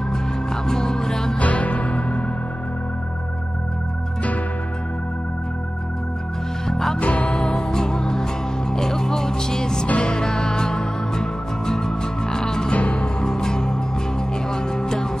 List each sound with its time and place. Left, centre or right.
0.7 s music: left
1.4 s music: left
6.7 s music: centre
7.0 s music: left
7.5 s music: left
12.7 s music: left
13.3 s music: left